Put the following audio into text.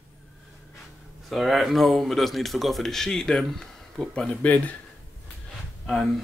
So right now, I just need to go for the sheet them, put on the bed, and